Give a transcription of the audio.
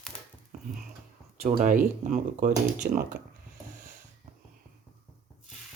ചൂടായി നമുക്ക് കോരി വെച്ച് നോക്കാം.